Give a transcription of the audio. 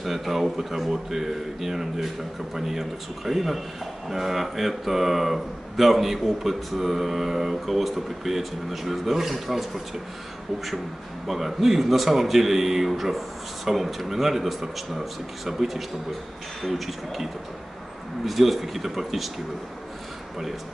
Это опыт работы генеральным директором компании Яндекс Украина. Это давний опыт руководства предприятиями на железнодорожном транспорте. В общем, богат. Ну и на самом деле и уже в самом терминале достаточно всяких событий, чтобы получить какие-то там, сделать какие-то практические выводы полезные.